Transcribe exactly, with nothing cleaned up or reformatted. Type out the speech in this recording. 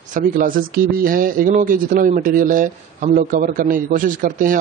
सभी क्लासेस की भी हैं। इग्नू के जितना भी मटेरियल है हम लोग कवर करने की कोशिश करते हैं।